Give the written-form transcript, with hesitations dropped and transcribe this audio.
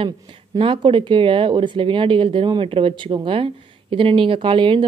நாக்கோட கீழே ஒரு சில வினாடிகள் தெர்மாமீட்டரை வச்சுக்கோங்க. இதனை நீங்கள் காலை எழுந்த